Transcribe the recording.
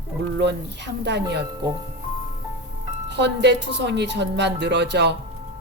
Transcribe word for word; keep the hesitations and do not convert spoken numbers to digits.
물론 향단이었고 헌데투성이 전만 늘어져.